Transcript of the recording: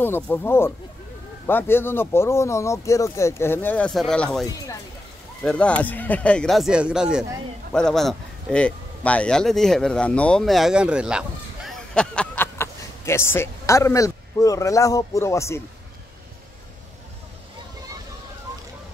Uno, por favor. Van pidiendo uno por uno, no quiero que se me haga ese relajo ahí. ¿Verdad? Gracias, gracias. Bueno, vaya, ya les dije, ¿verdad? No me hagan relajo. Que se arme el puro relajo, puro vacío.